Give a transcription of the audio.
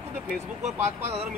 ते फेसबुकवर 5-5 हजार.